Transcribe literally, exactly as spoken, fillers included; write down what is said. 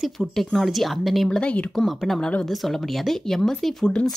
Food technology அந்த நேமில் தான் இருக்கும் அப்படின்னு நம்மளால் வந்து சொல்ல முடியாது. எம்எஸ்சி ஃபுட்னு.